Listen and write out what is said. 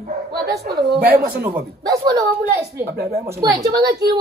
Waaw, bàyyi suma number. Bàyyi ma sa number bi. Bàyyi suma number mu la explain. Ablaye, bàyyi ma sa number bi. Boy, caba nga kii.